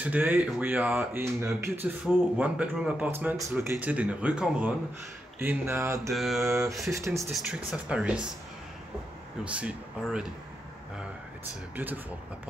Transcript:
Today we are in a beautiful one-bedroom apartment located in Rue Cambronne in the 15th district of Paris. You'll see already, it's a beautiful apartment.